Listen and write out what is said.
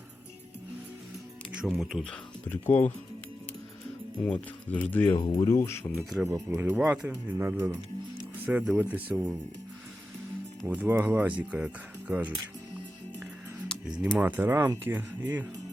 В чому тут прикол? От, завжди я говорю, що не треба прогрівати і треба все дивитися в два глазика, як кажуть. Знімати рамки і.